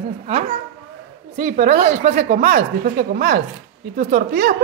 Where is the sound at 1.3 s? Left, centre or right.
Right.